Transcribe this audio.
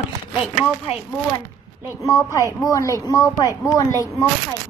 លេខ24 លេខ24 លេខ24 លេខ24។